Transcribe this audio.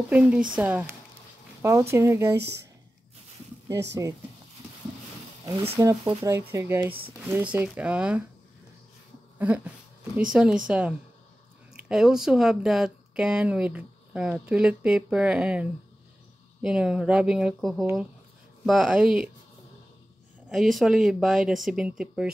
Open this pouch in here, guys. Yes, wait. I'm just gonna put right here, guys. There's like this one is I also have that can with toilet paper and, you know, rubbing alcohol, but I usually buy the 70%